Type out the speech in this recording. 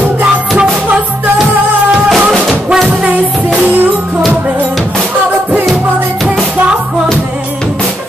Got so much stuff. When they see you coming, all the people, they take off running.